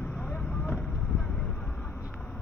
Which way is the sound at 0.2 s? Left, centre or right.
Left.